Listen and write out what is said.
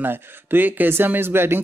है। तो ये कैसे हम इस बैटिंग।